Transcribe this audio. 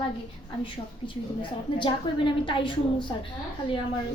লাগে আমি সব কিছুই দিব স্যার, আপনি যা কইবেন আমি তাই শুনবো স্যার, খালি আমার।